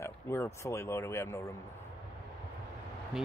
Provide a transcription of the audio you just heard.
We're fully loaded. We have no room.